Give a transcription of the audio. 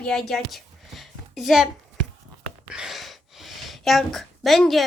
Powiedzieć, że jak będzie.